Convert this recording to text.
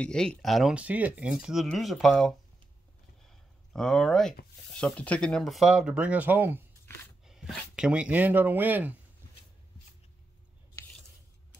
8. I don't see it. Into the loser pile. All right. It's up to ticket number 5 to bring us home. Can we end on a win?